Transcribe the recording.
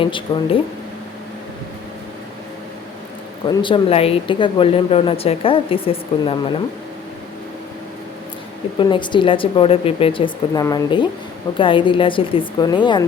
వేయించుకోండి. కొంచెం లైట్గా గోల్డెన్ బ్రౌన్ వచ్చాక తీసేసుకుందాం మనం. ఇప్పుడు నెక్స్ట్ ఇలాచీ పౌడర్ ప్రిపేర్ చేసుకుందామండి. ఒక 5 ఇలాచీలు తీసుకొని.